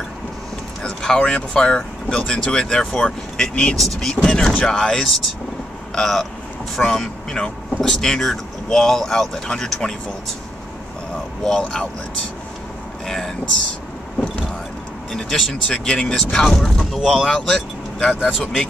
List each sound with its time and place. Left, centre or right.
0.8 s speech: centre
11.4 s speech: centre
13.0 s speech: centre
15.1 s speech: centre